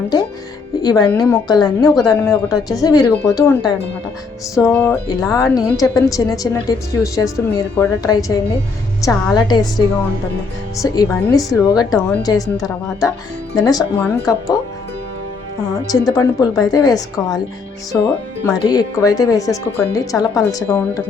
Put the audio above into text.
అంటే ఇవన్నీ ముక్కలన్నీ ఒకదాని మీద ఒకటి వచ్చేసి విరిగిపోతూ ఉంటాయి అన్నమాట. సో ఇలా నేను చెప్పిన చిన్న చిన్న టిప్స్ యూస్ చేస్తూ మీరు కూడా ట్రై చేయండి, చాలా టేస్టీగా ఉంటుంది. సో ఇవన్నీ స్లోగా టర్న్ చేసిన తర్వాత then 1 cup చింతపండు పులుపు అయితే వేసుకోవాలి. సో మరీ ఎక్కువైతే వేసేసుకోకండి, చాలా పలచగా ఉంటుంది.